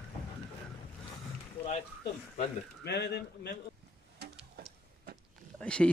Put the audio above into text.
Orayı tuttum. Ben de. Mehmet'im Şey.